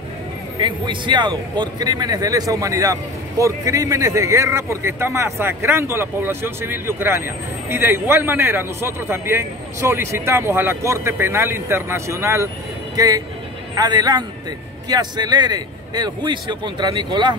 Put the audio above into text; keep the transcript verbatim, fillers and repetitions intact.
Enjuiciado por crímenes de lesa humanidad, por crímenes de guerra, porque está masacrando a la población civil de Ucrania. Y de igual manera nosotros también solicitamos a la Corte Penal Internacional que adelante, que acelere el juicio contra Nicolás.